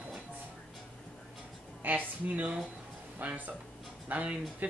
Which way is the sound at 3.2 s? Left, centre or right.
Right.